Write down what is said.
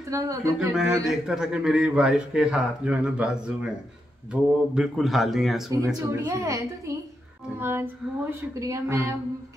क्योंकि मैं देखता था कि मेरी वाइफ के हाथ जो है ना, बाजू हैं, वो बिल्कुल खाली हैं, सूने सूने। चूड़ियाँ हैं तो थी। आज बहुत शुक्रिया। मैं।